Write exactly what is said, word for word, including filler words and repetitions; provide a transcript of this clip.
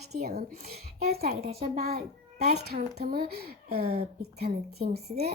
Başlayalım. Evet arkadaşlar, ben bel çantamı e, bir tanıtayım size.